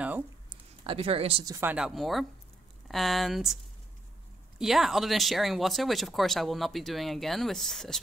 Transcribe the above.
I'd be very interested to find out more. And yeah, other than sharing water, which of course I will not be doing again, with